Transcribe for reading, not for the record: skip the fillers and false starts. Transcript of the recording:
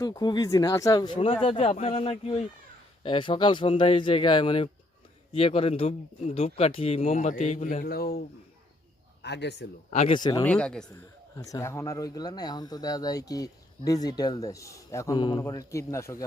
তো খুবই চিনা। আচ্ছা, শোনা যায় যে আপনারা নাকি ওই সকাল সন্ধ্যায় এই জায়গায় মানে ইয়ে করেন, ধূপকাঠি, মোমবাতি, এইগুলো। এগুলোও আগে ছিল। আগে ছিল না? অনেক আগে ছিল। আচ্ছা। এখন আর ওইগুলা না, এখন তো দেখা যায় কি ডিজিটাল দেশ, এখন তো মনে করেন কীটনাশক।